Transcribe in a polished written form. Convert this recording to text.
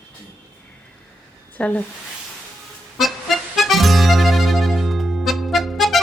চলো।